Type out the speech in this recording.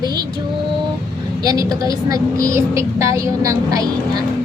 Video. Yan ito guys, nag-i-stick tayo ng tainga.